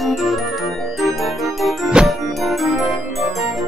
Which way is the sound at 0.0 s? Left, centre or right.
Centre.